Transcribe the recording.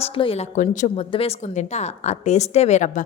లాస్ట్లో ఇలా కొంచెం ముద్ద వేసుకుని తింటే ఆ టేస్టే వేరబ్బా.